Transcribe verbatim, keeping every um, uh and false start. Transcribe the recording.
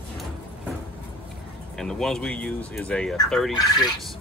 And the ones we use is a, a thirty-six.